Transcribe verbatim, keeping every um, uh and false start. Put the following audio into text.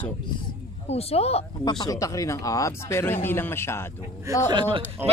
Puso. Papakita ka rin ng abs, pero hindi lang masyado. Oo.